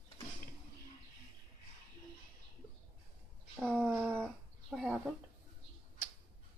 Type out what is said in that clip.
What happened?